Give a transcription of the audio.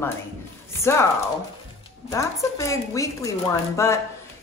Money. So that's a big weekly one, but